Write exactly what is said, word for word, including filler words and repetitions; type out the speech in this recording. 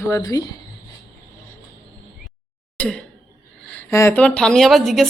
ধোয়া ধুই। হ্যাঁ, তোমার ঠামি আবার জিজ্ঞেস।